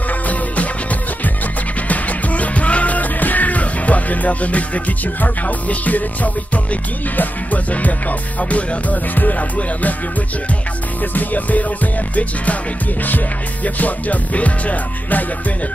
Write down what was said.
Fuck another nigga to get you hurt, ho. You should've told me from the giddy up you was a nympho. I would've understood, I would've left you with your ex. Cause me a middleman, bitch, it's time to get checked. You fucked up big time, now you're finna.